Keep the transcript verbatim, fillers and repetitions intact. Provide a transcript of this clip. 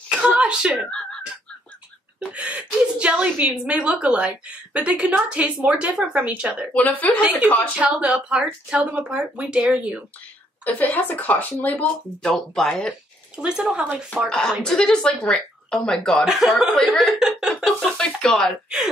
Caution! These jelly beans may look alike, but they could not taste more different from each other. When a food has a Think you can caution, tell the apart, tell them apart? We dare you. If it has a caution label, don't buy it. At least I don't have like fart flavor. Uh, do they just like, oh my god, fart flavor? Oh my god.